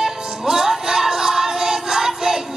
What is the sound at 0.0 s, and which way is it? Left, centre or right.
Music, centre.